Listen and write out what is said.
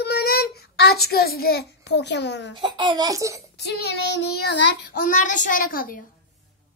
Aç gözlü Pokemon'u. Evet. Tüm yemeğini yiyorlar. Onlar da şöyle kalıyor.